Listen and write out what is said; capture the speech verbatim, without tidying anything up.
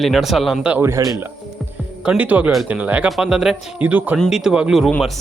ನಡೆಸಲ್ಲ ಅಂತ ಅವ್ರು ಹೇಳಿಲ್ಲ. ಖಂಡಿತವಾಗ್ಲೂ ಹೇಳ್ತೀನಲ್ಲ, ಯಾಕಪ್ಪ ಅಂತಂದರೆ ಇದು ಖಂಡಿತವಾಗ್ಲೂ ರೂಮರ್ಸ್.